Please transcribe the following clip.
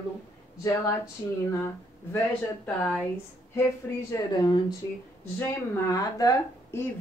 Gelatina, vegetais, refrigerante, gemada e